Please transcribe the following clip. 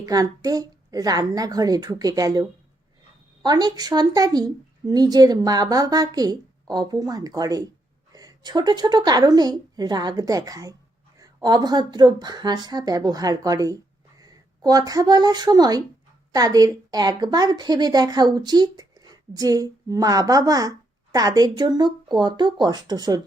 কাঁদতে রান্নাঘরে ঢুকে গেল। অনেক সন্তানই নিজের মা বাবাকে অপমান করে, ছোট ছোট কারণে রাগ দেখায়, অভদ্র ভাষা ব্যবহার করে। কথা বলার সময় তাদের একবার ভেবে দেখা উচিত যে মা বাবা তাদের জন্য কত কষ্ট সহ্য।